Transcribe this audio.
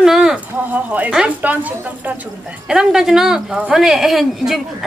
न। हाँ, एकदम टंच, एकदम टंच हो गइल बा। एकदम टच न, माने जो।